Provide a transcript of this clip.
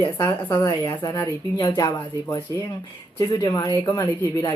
အစားအစားရဆန္ဒတွေပြီးမြောက်ကြပါစေပေါ့ရှင်။ကျေးဇူးတင်ပါတယ်။ Comment လေးဖြည့်ပေးလိုက်။